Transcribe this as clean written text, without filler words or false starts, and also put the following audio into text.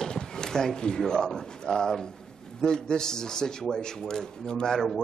Thank you, Your Honor. This is a situation where no matter where.